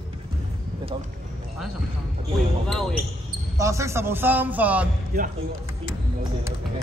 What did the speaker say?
隻手。白色10號三犯。點啊？